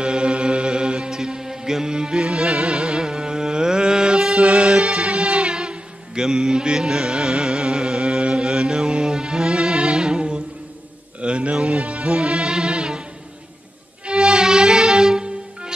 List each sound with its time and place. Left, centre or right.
0.0 s music: centre
11.1 s a sound: centre
11.5 s music: centre
14.0 s music: centre